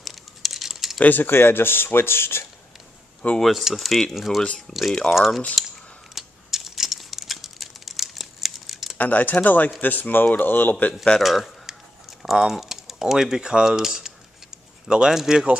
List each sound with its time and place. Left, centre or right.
0.0 s typing: centre
0.9 s speech: left
3.3 s speech: centre
4.4 s speech: centre
5.1 s speech: centre
6.1 s typing: centre
8.9 s speech: left
11.1 s typing: centre
14.9 s speech: centre